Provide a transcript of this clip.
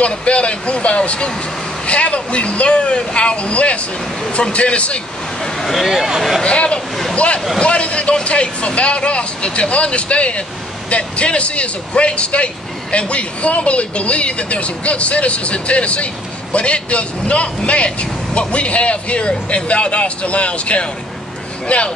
Going to better improve our schools. Haven't we learned our lesson from Tennessee? Yeah. What is it going to take for Valdosta to understand that Tennessee is a great state and we humbly believe that there's some good citizens in Tennessee, but it does not match what we have here in Valdosta, Lowndes County. Now,